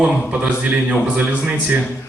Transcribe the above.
Подразделения Укрзалізниці.